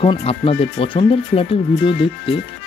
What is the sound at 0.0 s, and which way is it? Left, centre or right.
Speech, left.